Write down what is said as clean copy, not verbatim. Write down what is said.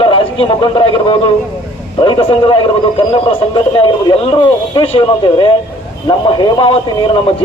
ರಾಜಕೀಯ ಮುಖಂಡರಾಗಿರ್ಬೋದು, ರೈತ ಸಂಘದಾಗಿರ್ಬೋದು, ಕನ್ನಡ ಸಂಘಟನೆ ಆಗಿರ್ಬೋದು, ಎಲ್ಲರೂ ಉದ್ದೇಶ ಏನು ಅಂತ ಹೇಳಿದ್ರೆ ನಮ್ಮ ಹೇಮಾವತಿ ನೀರು ನಮ್ಮ.